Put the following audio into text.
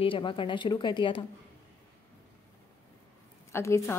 लिए जमा करना शुरू कर दिया था। अगले साल।